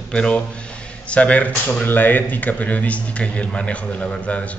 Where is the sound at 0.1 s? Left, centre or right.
Centre.